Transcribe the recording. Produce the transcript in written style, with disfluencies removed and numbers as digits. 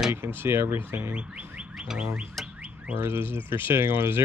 You can see everything. Whereas if you're sitting on a